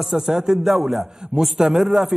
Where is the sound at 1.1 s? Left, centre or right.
Centre.